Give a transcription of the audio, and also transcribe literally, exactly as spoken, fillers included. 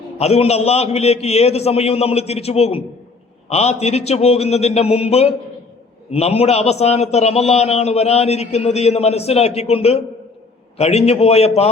അതുകൊണ്ട് അള്ളാഹുവിലേക്ക് ഏത് സമയവും നമ്മൾ തിരിച്ചു പോകും. ആ തിരിച്ചു പോകുന്നതിന്റെ മുമ്പ് നമ്മുടെ അവസാനത്തെ റമളാനാണ് വരാനിരിക്കുന്നത് എന്ന് മനസ്സിലാക്കിക്കൊണ്ട് കഴിഞ്ഞുപോയ പാ.